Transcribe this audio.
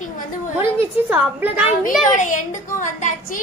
வந்து முடிஞ்சிச்சு. ஸோ அவ்வளோதான், இந்த வீடியோட எண்டுக்கும் வந்தாச்சு.